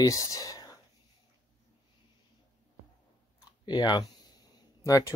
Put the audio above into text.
Least, yeah, not too.